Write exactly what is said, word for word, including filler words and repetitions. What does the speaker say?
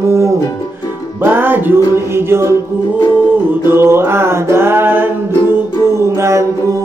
Bajul Ijolku, doa dan dukunganku.